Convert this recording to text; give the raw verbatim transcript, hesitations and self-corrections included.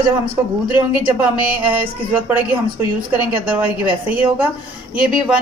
जब हम इसको गूंद रहे होंगे, जब हमें इसकी ज़रूरत पड़ेगी हम इसको यूज़ करेंगे, अदरवाइज ये वैसे ही होगा। ये भी वन।